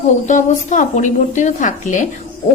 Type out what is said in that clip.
ভৌত অবস্থা অপরিবর্তিত থাকলে।